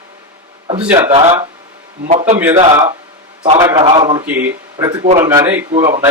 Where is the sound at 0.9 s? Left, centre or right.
Centre.